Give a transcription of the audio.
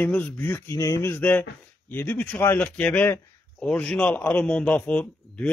Büyük ineğimiz de 7,5 aylık gebe, orijinal arı mondafon.